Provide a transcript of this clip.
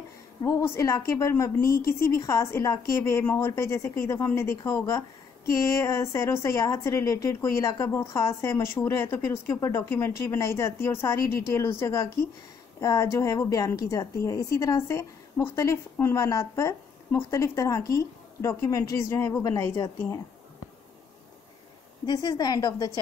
वो उस इलाके पर मबनी, किसी भी ख़ास इलाके पे, माहौल पे, जैसे कई दफ़ा हमने देखा होगा कि सैर सयाहत से रिलेटेड कोई इलाका बहुत ख़ास है, मशहूर है, तो फिर उसके ऊपर डॉक्यूमेंट्री बनाई जाती है और सारी डिटेल उस जगह की जो है वो बयान की जाती है। इसी तरह से मुख्तलिफ़ उनवानात पर मुख्तलिफ़ तरह की डॉक्यूमेंट्रीज़ जो हैं वो बनाई जाती हैं। This is the end of the।